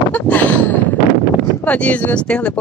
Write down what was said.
Надіюсь, ви встигли.